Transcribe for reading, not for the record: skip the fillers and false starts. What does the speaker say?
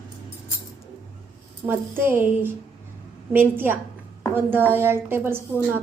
ಮತ್ತು ಮೆಂತ್ಯ ಒಂದು 2 ಟೇಬಲ್ ಸ್ಪೂನ್.